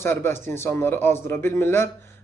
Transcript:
Sərbəst insanları azdıra bilmirlər.